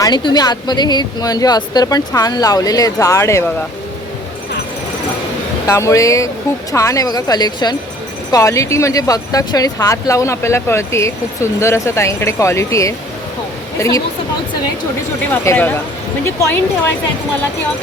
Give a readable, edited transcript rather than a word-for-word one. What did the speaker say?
आणि तुम्ही आतमध्ये हे म्हणजे अस्तर पण छान लावलेलं आहे, जाड आहे बघा, त्यामुळे खूप छान आहे बघा कलेक्शन. क्वालिटी म्हणजे बघता क्षणीच हात लावून आपल्याला कळते, खूप सुंदर असं ताईंकडे क्वालिटी आहे. हो. तर समोसा पाऊच सगळे छोटे छोटे वापरायला, बघा. म्हणजे कॉईन ठेवायचं आहे तुम्हाला किंवा.